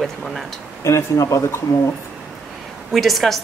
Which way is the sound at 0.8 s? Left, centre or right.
Left.